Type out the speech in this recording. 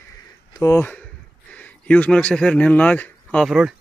तो यूसमर्ग से फिर नीलनाग ऑफ रोड।